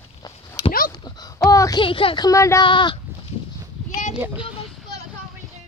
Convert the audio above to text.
Nope. Oh, Kitty Cat Commander. Yeah, this is almost full. I can't really do.